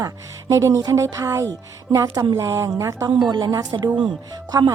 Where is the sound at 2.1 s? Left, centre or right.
Right.